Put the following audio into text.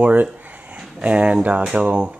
For it, and got a little